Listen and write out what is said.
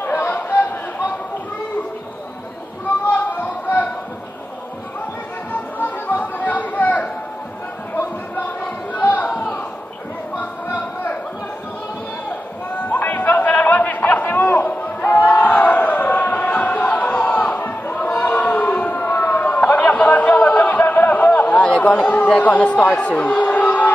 Obéissance à la loi, dispersez-vous. Première sommation, on va faire usage de la force. Yeah, they're gonna start soon.